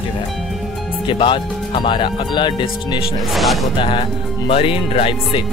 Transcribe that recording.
है। इसके बाद हमारा अगला डेस्टिनेशन स्टार्ट होता है मरीन ड्राइव से।